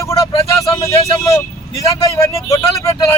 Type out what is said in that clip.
కూడా ప్రజాస్వామ్య దేశంలో నిజంగా ఇవన్నీ గొడ్డలు పెట్టాలి.